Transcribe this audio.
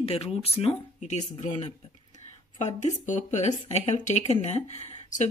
The roots, no, it is grown up. For this purpose, I have taken a, so.